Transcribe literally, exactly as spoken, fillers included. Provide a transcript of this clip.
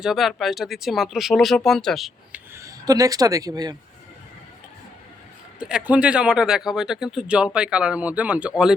হবে। আর প্রাইসটা দিচ্ছি মাত্র ষোলোশো পঞ্চাশ। তো নেক্সটটা দেখি ভাইয়া। তো এখন যে জামাটা দেখাবো, এটা কিন্তু জলপাই কালারের মধ্যে, মানে অলিভ।